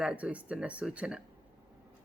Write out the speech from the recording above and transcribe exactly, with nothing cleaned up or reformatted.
రాజు ఇస్తున్న సూచన.